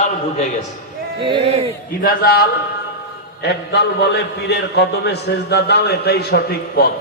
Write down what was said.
ঢুকে গেছে। কি ভেজাল? একদল বলে পীরের কদমে সেজদা দাও, এটাই সঠিক পথ।